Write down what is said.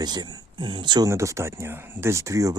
Цього недостатньо. Десь дві.